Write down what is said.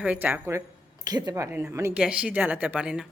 চা করে খেতে পারে না, মানে গ্যাসই জ্বালাতে পারে না।